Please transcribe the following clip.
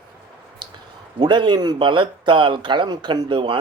உடலின் பலத்தால் களம் கண்டு.